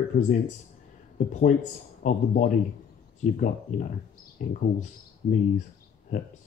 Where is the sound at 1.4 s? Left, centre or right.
Left.